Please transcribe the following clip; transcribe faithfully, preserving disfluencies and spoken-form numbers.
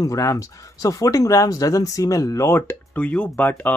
Grams. So fourteen grams doesn't seem a lot to you, but uh,